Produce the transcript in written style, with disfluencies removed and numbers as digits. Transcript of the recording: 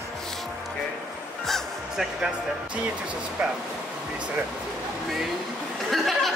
Okej. Säkert vänster. 10 000 spänn. Visar rätt. Nej.